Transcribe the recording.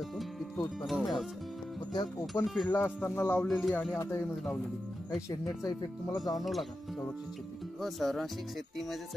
इतकं उत्पन्न मिळालं. हो सर. मग त्यात ओपन फील्डला असताना लावलेली आणि आता यामध्ये लावलेली, काही शेडनेटचा इफेक्ट तुम्हाला जाणवला का संरक्षित शेती? हो, संरक्षित शेतीमध्ये.